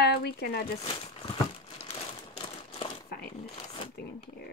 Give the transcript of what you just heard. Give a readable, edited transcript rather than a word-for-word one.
We cannot just find something in here.